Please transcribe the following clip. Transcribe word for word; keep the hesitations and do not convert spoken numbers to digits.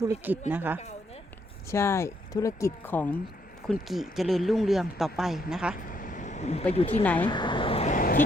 ธุรกิจนะคะ ใช่ธุรกิจของคุณกิเจริญรุ่งเรืองต่อไปนะคะ ไปอยู่ที่ไหน ที่